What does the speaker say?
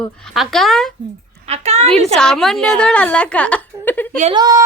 ಅಕ್ಕ. ಅಕ್ಕ. ನೀನ್ ಸಾಮಾನ್ಯದೋಳಲ್ಲ ಅಕ್ಕ. ಎಲ್ಲೋ.